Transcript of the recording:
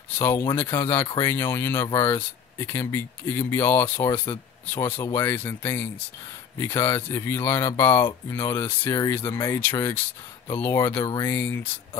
So when it comes down to creating your own universe, it can be all sorts of ways and things. Because if you learn about, you know, the series, The Matrix, The Lord of the Rings,